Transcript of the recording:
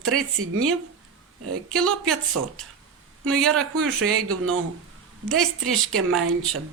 30 днів кіло 500. Ну, я рахую, що я йду в ногу. Десь трішки менше.